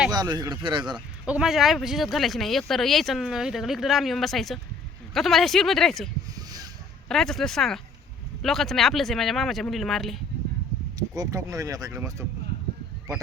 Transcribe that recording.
आलो इकडे फिरायला जरा. ओग माझ्या आई बापाची इज्जत घालायची नाही. एक तर यायचं आणि इकडं राम येऊन बसायचं का? तुम्हाला ह्या शिरमध्ये राहायचं? राहायचं असलं तर सांगा. लोकांचं नाही, आपलंच आहे. माझ्या मामाच्या मुलीला मारले. कोप ठोकणार आहे मी आता इकडे मस्त.